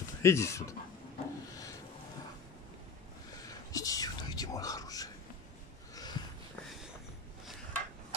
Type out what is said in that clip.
Иди сюда. Иди сюда, иди, мой хороший.